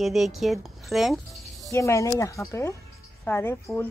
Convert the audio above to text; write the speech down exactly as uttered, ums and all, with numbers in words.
ये देखिए फ्रेंड्स, ये मैंने यहाँ पे सारे फूल।